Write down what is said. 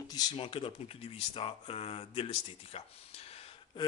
Moltissimo anche dal punto di vista dell'estetica.